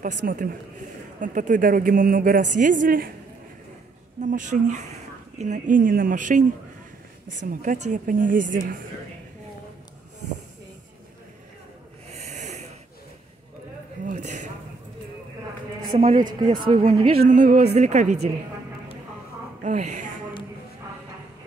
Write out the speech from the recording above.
Посмотрим. Вон по той дороге мы много раз ездили на машине. И не на машине. На самокате я по ней ездила. Вот. Самолетика я своего не вижу, но мы его издалека видели. Ай.